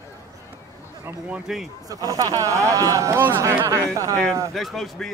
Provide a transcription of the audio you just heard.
Number one team. And they're supposed to be.